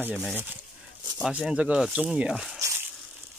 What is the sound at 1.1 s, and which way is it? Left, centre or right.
Speech, centre.